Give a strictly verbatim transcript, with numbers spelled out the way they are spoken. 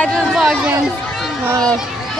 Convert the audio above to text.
Hi to the vlog, man. Hi.